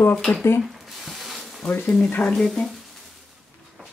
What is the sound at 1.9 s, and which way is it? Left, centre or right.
Speech, left.